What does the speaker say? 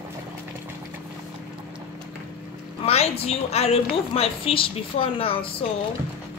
Mind you, I removed my fish before now, so.